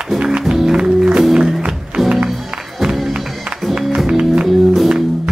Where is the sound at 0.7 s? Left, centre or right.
Right.